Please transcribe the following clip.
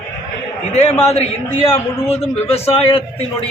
இதே மாதிரி இந்தியா முழுவதும் விவசாயத்தினுடைய